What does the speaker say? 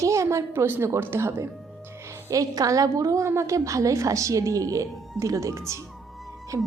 আমার প্রশ্ন করতে হবে। এই কালা বুড়ো আমাকে ভালোই ফাঁসিয়ে দিয়ে দিল দেখছি।